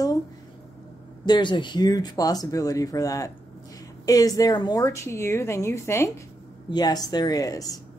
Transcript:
There's a huge possibility for that. Is there more to you than you think? Yes, there is.